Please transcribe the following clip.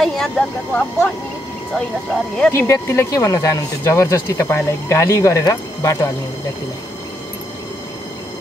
यहाँ जग्गाको बस्ने छैन सर। ती व्यक्तिलाई के भन्न चाहनुहुन्छ, जबरजस्ती तपाईँलाई गाली गरेर बाटो हाल्ने व्यक्तिलाई?